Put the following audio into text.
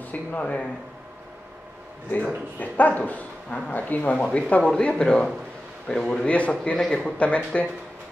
Signo de estatus. ¿Ah? Aquí no hemos visto a Bourdieu, pero Bourdieu sostiene que justamente